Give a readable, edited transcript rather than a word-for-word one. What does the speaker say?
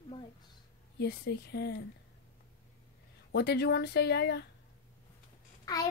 Much. Yes, they can. What did you want to say, Yaya? I